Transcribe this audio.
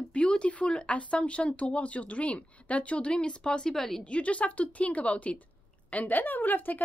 Beautiful assumption towards your dream, that your dream is possible. You just have to think about it. And then I will have taken